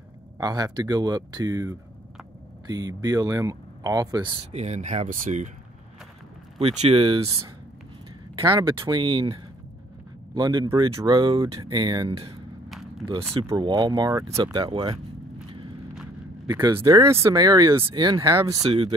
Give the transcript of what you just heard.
I'll have to go up to the BLM office in Havasu, which is kind of between London Bridge Road and the Super Walmart. It's up that way. Because there is some areas in Havasu.